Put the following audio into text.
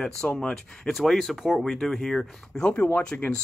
That so much. It's the way you support what we do here. We hope you'll watch again.